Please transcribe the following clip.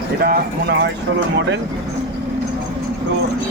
এটা মনে হয় 16-র মডেল। তো।